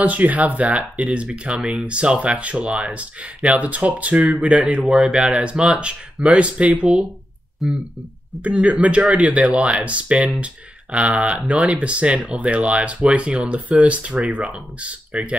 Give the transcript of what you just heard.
Once you have that, it is becoming self-actualized. Now, the top two, we don't need to worry about as much. Most people, majority of their lives, spend 90% of their lives working on the first three rungs, okay?